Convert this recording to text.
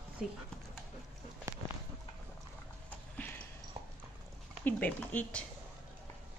See. Eat, baby, eat.